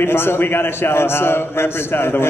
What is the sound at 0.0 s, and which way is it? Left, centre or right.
A man's voice, left.